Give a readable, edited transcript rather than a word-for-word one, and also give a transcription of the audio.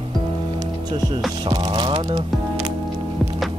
这是啥呢？